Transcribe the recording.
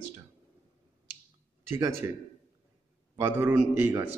ঠিক আছে, বা ধরুন এই গাছ।